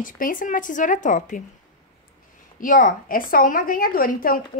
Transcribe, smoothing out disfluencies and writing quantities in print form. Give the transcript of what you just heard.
Gente, pensa numa tesoura top. E, ó, é só uma ganhadora. Então,